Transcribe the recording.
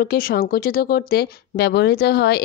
কে সংকুচিত করতে ব্যবহৃত হয়।